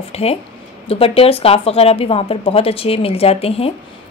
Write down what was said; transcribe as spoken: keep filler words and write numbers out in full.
है। दुपट्टे और स्कार्फ वगैरह भी वहाँ पर बहुत अच्छे मिल जाते हैं।